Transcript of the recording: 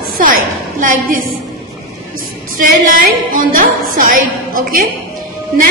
side like this, straight line on the side. Okay.